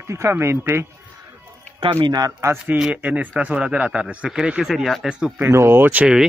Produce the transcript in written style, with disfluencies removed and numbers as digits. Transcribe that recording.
Prácticamente caminar así en estas horas de la tarde. ¿Usted cree que sería estupendo? No, chévere.